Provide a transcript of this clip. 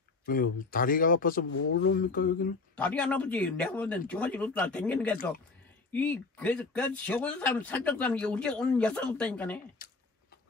왜요? 다리가 아파서 못 옵니까 여기는? 다리 안 아프지. 내가 보기엔 정말이 없다. 댕기는 게 또, 그래서, 시골 사람, 산쪽 사람, 우리 오는 역사가 없다니까네.